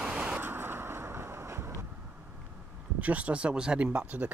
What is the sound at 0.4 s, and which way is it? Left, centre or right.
Vehicle, right.